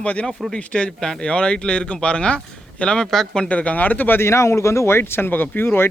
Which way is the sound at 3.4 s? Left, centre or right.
Left.